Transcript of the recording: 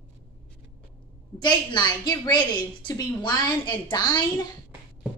Date night. Get ready to be wine and dine.